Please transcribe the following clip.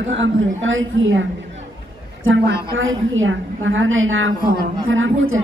ก็อำเภอใกล้เคียง จังหวัดใกล้เคียงนะคะในนามของคณะผู้จัด